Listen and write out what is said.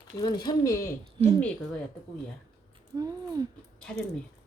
이거는 현미 그거야, 떡국이야. 찰현미.